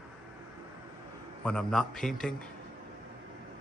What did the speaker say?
When I'm not painting.